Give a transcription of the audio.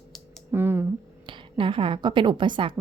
นะคะ ก็เป็นอุปสรรค